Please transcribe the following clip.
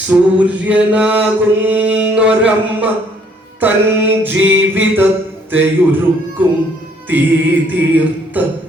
സൂര്യനാകുന്നൊരമ്മ തൻ ജീവിതത്തെയുരുക്കും തീ തീർത്ത.